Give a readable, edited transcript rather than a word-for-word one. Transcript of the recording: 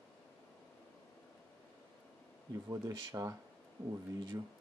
E vou deixar o vídeo.